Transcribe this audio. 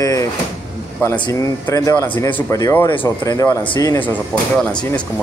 Balancín, tren de balancines superiores o tren de balancines o soporte de balancines, como